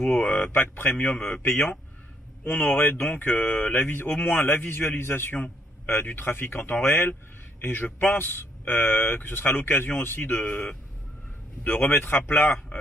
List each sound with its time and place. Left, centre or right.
0.0 s a man's voice: left